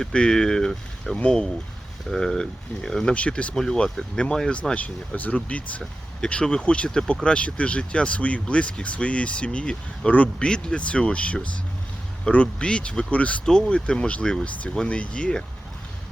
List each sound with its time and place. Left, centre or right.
0.0 s speech: centre